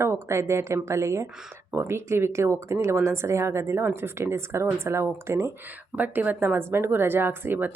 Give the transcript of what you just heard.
ಹೋಗ್ತಾ ಇದ್ದೆ ಟೆಂಪಲಿಗೆ. Weekly weekly ಹೋಗ್ತೀನಿ, ಇಲ್ಲ ಒಂದೊಂದು ಸರಿ ಆಗೋದಿಲ್ಲ, ಒಂದು 15 ಡೇಸ್ಗಾರು ಒಂದು ಸಲ ಹೋಗ್ತೀನಿ. ಬಟ್ ಇವತ್ತು ನಮ್ಮ ಹಸ್ಬೆಂಡ್ಗೂ ರಜಾ ಹಾಕ್ಸಿ ಇವತ್ತು.